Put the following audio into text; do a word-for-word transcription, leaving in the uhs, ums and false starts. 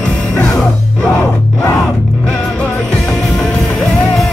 Never grow up. Never give in.